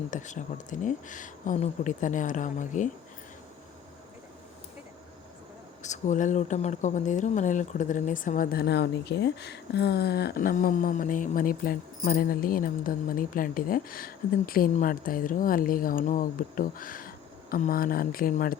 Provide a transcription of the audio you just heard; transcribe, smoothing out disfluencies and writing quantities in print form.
ತಕ್ಷಣ ಕೊಡ್ತೀನಿ, ಅವನು ಕುಡಿತಾನೆ ಆರಾಮಾಗಿ. ಸ್ಕೂಲಲ್ಲಿ ಊಟ ಮಾಡ್ಕೊಬಂದಿದ್ರು, ಮನೇಲಿ ಕುಡಿದ್ರೇ ಸಮಾಧಾನ ಅವನಿಗೆ. ನಮ್ಮಮ್ಮ ಮನಿ ಪ್ಲ್ಯಾಂಟ್, ಮನೆಯಲ್ಲಿ ನಮ್ಮದೊಂದು ಮನಿ ಪ್ಲ್ಯಾಂಟ್ ಇದೆ, ಅದನ್ನು ಕ್ಲೀನ್ ಮಾಡ್ತಾಯಿದ್ರು. ಅಲ್ಲಿಗೆ ಅವನು ಹೋಗ್ಬಿಟ್ಟು, ಅಮ್ಮ ನಾನು ಕ್ಲೀನ್ ಮಾಡ್ತೀನಿ.